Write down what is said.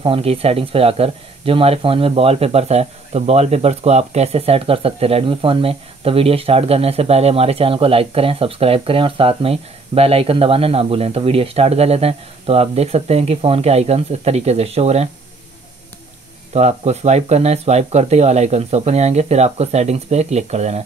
Phone की settings पर जाकर जो हमारे फ़ोन में वॉलपेपर्स है तो वॉलपेपर्स को आप कैसे सेट कर सकते हैं रेडमी फ़ोन में। तो वीडियो स्टार्ट करने से पहले हमारे चैनल को लाइक करें, सब्सक्राइब करें और साथ में ही बेल आइकन दबाना ना भूलें। तो वीडियो स्टार्ट कर लेते हैं। तो आप देख सकते हैं कि फ़ोन के आइकन्स इस तरीके से शो हो रहे हैं। तो आपको स्वाइप करना है, स्वाइप करते ही all icons open आएंगे, फिर आपको सेटिंग्स पे क्लिक कर देना है।